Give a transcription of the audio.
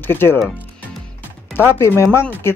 Kecil. Tapi memang